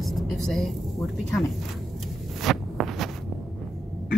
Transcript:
If they would be coming.